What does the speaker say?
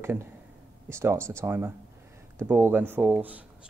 It starts the timer. The ball then falls.